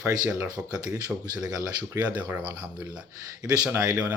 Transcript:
পাইছি আল্লাহর পক্ষ থাকি, সব কিছু লাগি আল্লাহ শুক্রিয়া আদায় করাম, আলহামদুলিল্লাহ। ই দেশো না আইলে অনেক।